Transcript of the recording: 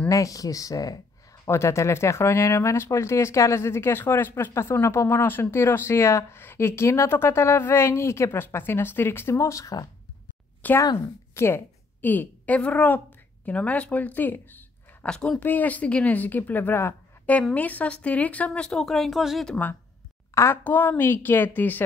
Συνέχισε ότι τα τελευταία χρόνια οι Ηνωμένες Πολιτείες και άλλες δυτικές χώρες προσπαθούν να απομονώσουν τη Ρωσία. Η Κίνα το καταλαβαίνει και προσπαθεί να στηρίξει τη Μόσχα. Και αν και η Ευρώπη και οι Ηνωμένες Πολιτείες ασκούν πίεση στην κινέζικη πλευρά, εμείς σας στηρίξαμε στο ουκρανικό ζήτημα. Ακόμη και τις